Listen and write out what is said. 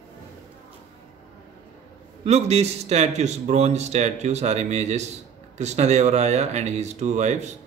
Look, these statues, bronze statues or images, Krishnadevaraya and his two wives.